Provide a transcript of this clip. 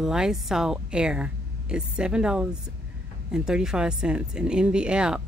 Lysol Air is $7.35, and in the app,